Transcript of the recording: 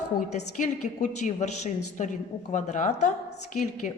Рахуйте, скільки кутів вершин сторін у квадрата, скільки